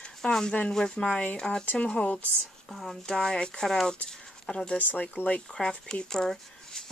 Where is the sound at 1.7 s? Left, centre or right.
Left.